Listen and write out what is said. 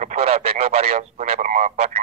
Put out that nobody else has been able to motherfucking.